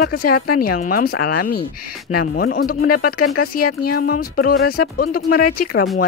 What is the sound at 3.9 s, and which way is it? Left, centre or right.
Speech, left.